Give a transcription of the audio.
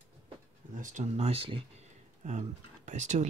And that's done nicely, but it's still